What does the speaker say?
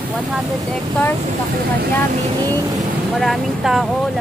100 hectares yung nakuha niya, meaning maraming tao.